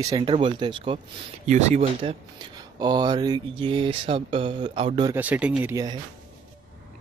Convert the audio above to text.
Centre बोलते हैं इसको, यूसी बोलते हैं। और ये सब आउटडोर का सिटिंग एरिया है।